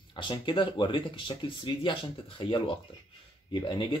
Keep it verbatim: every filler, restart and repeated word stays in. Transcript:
عشان كده وريتك الشكل ثري دي عشان تتخيله أكتر. يبقى negative.